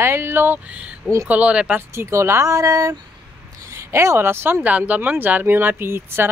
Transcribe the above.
Bello, un colore particolare. E ora sto andando a mangiarmi una pizza.